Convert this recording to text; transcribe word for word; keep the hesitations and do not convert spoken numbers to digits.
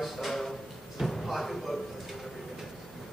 Lifestyle, it's in the pocketbook, it's in everything else.